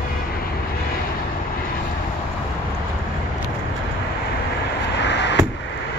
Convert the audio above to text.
(no speech)